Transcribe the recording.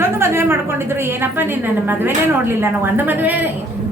ಒಂದು ಮದುವೆ ಮಾಡ್ಕೊಂಡಿದ್ರು, ಏನಪ್ಪ ನೀನು ನನ್ನ ಮದುವೆನೇ ನೋಡಲಿಲ್ಲ, ನಾವು ಒಂದು ಮದುವೆ.